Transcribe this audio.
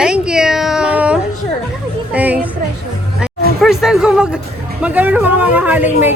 Thank you. Thanks. First time ko mag ano ng mga mamahaling.